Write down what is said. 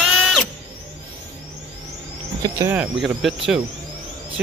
Look at that. We got a bit too.